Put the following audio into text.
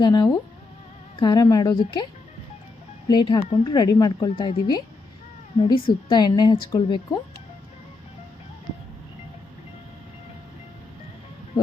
ನಾವು ಖಾರ ಮಾಡೋದಕ್ಕೆ ಪ್ಲೇಟ್ ಹಾಕ್ಕೊಂಡು ರೆಡಿ ಮಾಡ್ಕೊಳ್ತಾ ಇದ್ದೀವಿ. ನೋಡಿ, ಸುತ್ತ ಎಣ್ಣೆ ಹಚ್ಕೊಳ್ಬೇಕು.